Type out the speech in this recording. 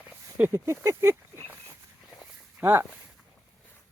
Hă.